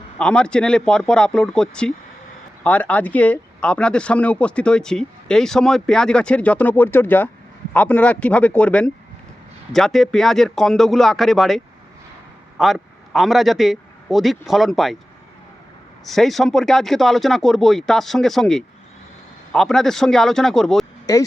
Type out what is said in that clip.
আমার চ্যানেলে পরপর আপলোড করছি। আর আজকে আপনাদের সামনে উপস্থিত হয়েছি এই সময় পেঁয়াজ গাছের যত্ন পরিচর্যা আপনারা কিভাবে করবেন যাতে পেঁয়াজের কন্দগুলো আকারে বাড়ে আর আমরা যাতে অধিক ফলন পাই, সেই সম্পর্কে আজকে তো আলোচনা করবই। তার সঙ্গে সঙ্গে আপনাদের সঙ্গে আলোচনা করব এই।